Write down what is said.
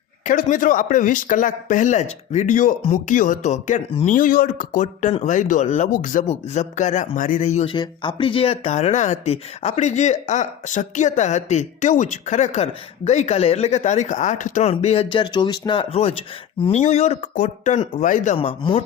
ખેડૂત મિત્રો, આપણે 20 કલાક પહેલાં જ વિડીયો મૂક્યો હતો કે New York cotton વાયદો લબુક ઝબુક ઝબકારા મારી રહ્યો છે. આપણી જે આ ધારણા હતી, આપણી જે આ શક્યતા હતી, તેવું જ ખરેખર ગઈકાલે એટલે કે તારીખ 8/3/2024ના રોજ New York cotton વાયદામાં મોટો